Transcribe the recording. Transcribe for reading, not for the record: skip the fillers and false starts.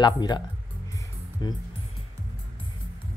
gì đó. Ừ.